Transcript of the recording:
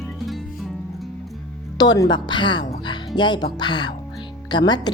ต้นบักพร้าวค่ะ ใยบักพร้าว ก็มาเต